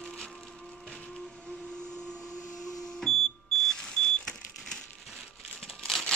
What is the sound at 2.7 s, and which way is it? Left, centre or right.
Smoke detector, centre.